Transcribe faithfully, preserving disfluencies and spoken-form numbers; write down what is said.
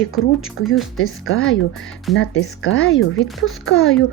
Ручкою стискаю, натискаю, відпускаю.